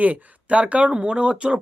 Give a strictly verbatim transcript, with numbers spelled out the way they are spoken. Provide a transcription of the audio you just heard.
তার কারণ মনে হচ্ছিল।